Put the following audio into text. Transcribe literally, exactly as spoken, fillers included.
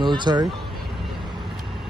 Military.